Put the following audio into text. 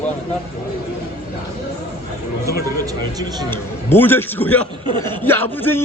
영상을 되게 잘 찍으시네요. 뭘 잘 찍어, 야! 야, 아부쟁이.